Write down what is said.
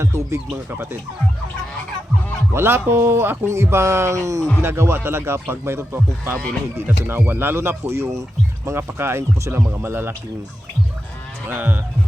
Ng tubig, mga kapatid. Wala po akong ibang ginagawa talaga pag mayroon po akong pabo na hindi natunawan. Lalo na po yung mga pakain ko po sila, mga malalaking